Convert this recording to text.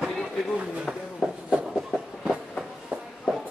Ik hoef niet.